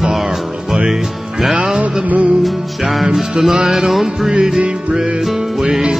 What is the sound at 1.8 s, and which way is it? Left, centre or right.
Music, right.